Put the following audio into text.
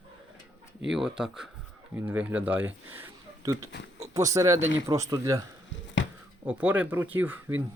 І отак він виглядає. Тут посередині просто для опори прутів він.